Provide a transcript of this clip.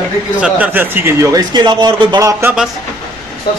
70 से 80 केजी होगा। इसके अलावा और कोई बड़ा आपका पास? सर।